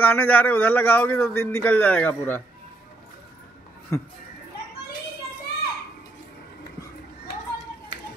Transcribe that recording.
लगाने जा रहे हो, उधर लगाओगे तो दिन निकल जाएगा पूरा।